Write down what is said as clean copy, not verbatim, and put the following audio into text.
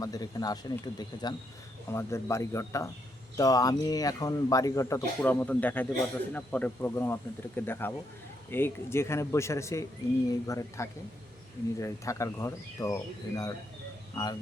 আমাদের এখানে আসেন, একটু দেখে যান আমাদের বাড়িঘরটা। তো আমি এখন বাড়িঘরটা তো পুরো মতন দেখাইতে পারতেছি না, পরের প্রোগ্রাম আপনাদেরকে দেখাবো। এই যেখানে বসে রয়েছে ইনি এই ঘরে থাকে, ইনি থাকার ঘর। তো এনার আর।